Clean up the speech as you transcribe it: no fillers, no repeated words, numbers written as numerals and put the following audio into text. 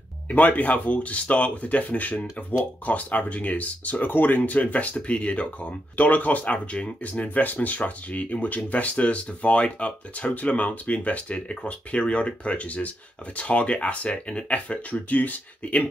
It might be helpful to start with a definition of what cost averaging is. So according to Investopedia.com, dollar cost averaging is an investment strategy in which investors divide up the total amount to be invested across periodic purchases of a target asset in an effort to reduce the